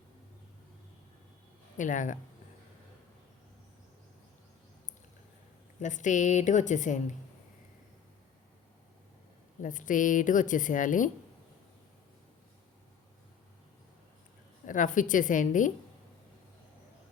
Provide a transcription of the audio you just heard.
ఇలాగా ఇలా స్ట్రేట్గా వచ్చేసేయండి. ఇలా స్ట్రేట్గా వచ్చేసేయాలి. రఫ్ ఇచ్చేసేయండి.